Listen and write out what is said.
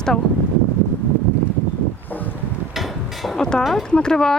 Став. Отак, накриваю.